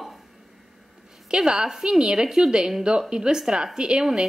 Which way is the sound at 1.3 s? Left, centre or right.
Centre.